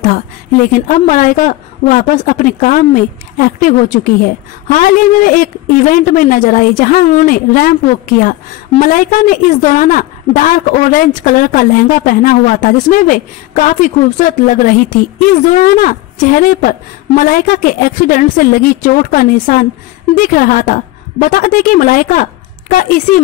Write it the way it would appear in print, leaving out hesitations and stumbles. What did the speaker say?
था, लेकिन अब मलाइका वापस अपने काम में एक्टिव हो चुकी है। हाल ही में वे एक इवेंट में नजर आई जहां उन्होंने रैंप वॉक किया। मलाइका ने इस दौरान dark orange colour का लहंगा पहना हुआ था, जिसमें वे काफी खूबसूरत लग रही थी। इस दौरान चेहरे पर मलाइका के एक्सीडेंट से लगी चोट का निशान दिख रहा था। बता दें कि मलाइका का इसी